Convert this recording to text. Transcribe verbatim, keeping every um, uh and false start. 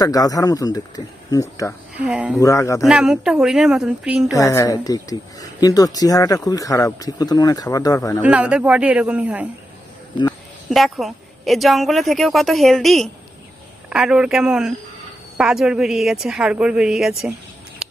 গাধার মতন দেখতে মুখটা, হ্যাঁ ঘোড়া গাধা। না, মুখটা হরিণের মতন, প্রিন্ট আছে। হ্যাঁ হ্যাঁ ঠিক ঠিক, কিন্তু ওর চেহারাটা খুবই খারাপ, ঠিক মতন মানে খাবার দাবার পায় না। না, ওদের বডি এরকমই হয়। দেখো এ জঙ্গলে থেকেও কত হেলদি, আর ওর কেমন পাঁজর বেরিয়ে গেছে, হাড়গোড় বেরিয়ে গেছে।